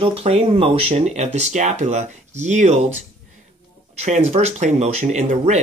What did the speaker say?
Plane motion of the scapula yields transverse plane motion in the rib.